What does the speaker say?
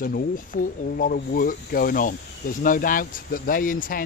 An awful lot of work going on. There's no doubt that they intend